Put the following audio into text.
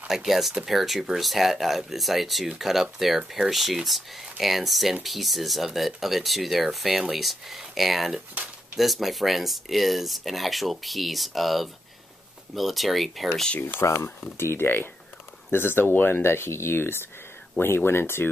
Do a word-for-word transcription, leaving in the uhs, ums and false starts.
I guess the paratroopers had uh, decided to cut up their parachutes and send pieces of the of it to their families. And this, my friends, is an actual piece of military parachute from D-Day. This is the one that he used when he went into